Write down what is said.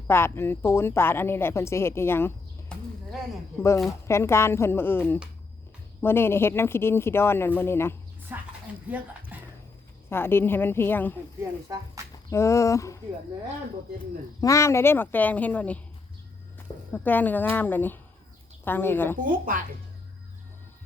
ปาดอันปูนปาดอันนี้แหละเพิ่นสิเฮ็ดอีหยัง เบิ่งแผนการเพิ่นมื้ออื่น มื้อนี้นี่เฮ็ดน้ำขี้ดินขี้ดอนนั่นมื้อนี้นะ สะเพียง สะดินให้มันเพียง เพียงซะ เออ เจือดแล้วบ่เต็มหนึ่ง งามเลยเด้หมักแตงนี่เห็นบ่นี่หมักแตงนี่ก็งามเลยนี่ ทางนี้ก็ได้ ปลูกไป